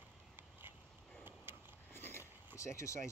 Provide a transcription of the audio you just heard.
It's exercise.